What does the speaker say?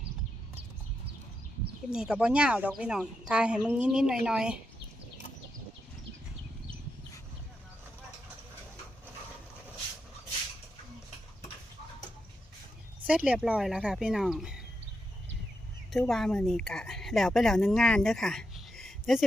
คลิปนี้ก็บ่ยาวดอกพี่น้องถ่ายให้มึงนิดๆหน่อยๆ เสร็จเรียบร้อยแล้วค่ะพี่น้อง ถือว่ามื้อนี้กะแล้วไปแล้วหนึ่งงานเด้อค่ะ เดี๋ยวสิ